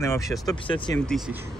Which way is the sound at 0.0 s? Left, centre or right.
Centre.